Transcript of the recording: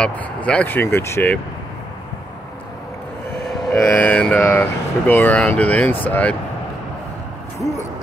It's actually in good shape. And we go around to the inside.